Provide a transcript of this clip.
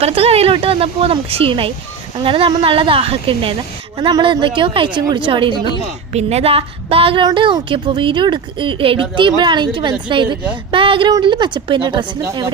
അപ്പുറത്തെ കടയിലോട്ട് വന്നപ്പോൾ നമുക്ക് ക്ഷീണമായി. അങ്ങനെ നമ്മൾ നല്ല ദാഹമൊക്കെ ഉണ്ടായിരുന്നു. നമ്മൾ എന്തൊക്കെയോ കഴിച്ചും കുടിച്ചും അവിടെ ഇരുന്നു. പിന്നെ ഇതാ ബാക്ക്ഗ്രൗണ്ട് നോക്കിയപ്പോൾ വീഡിയോ എഡിറ്റ് ചെയ്യുമ്പോഴാണ് എനിക്ക് മനസ്സിലായത് ബാക്ക്ഗ്രൗണ്ടിൽ പച്ചപ്പിന്റെ ഡ്രസ്സിനും എവിടെ.